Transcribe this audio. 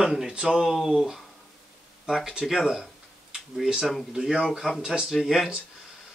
It's all back together. Reassembled the yoke, haven't tested it yet.